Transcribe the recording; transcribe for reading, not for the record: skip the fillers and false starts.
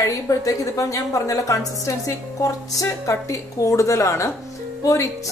കഴിയുമ്പോഴത്തേക്ക് ഇതിപ്പം ഞാൻ പറഞ്ഞല്ലോ കൺസിസ്റ്റൻസി കുറച്ച് കട്ടി കൂടുതലാണ്. അപ്പോൾ ഒരു